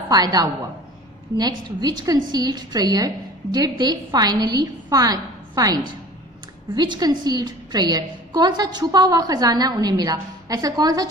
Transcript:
फ़ायदा हुआ। Next, which concealed treasure did they finally find? Which concealed treasure, कौन सा छुपा हुआ खजाना उन्हें मिला? ऐसा कौन सा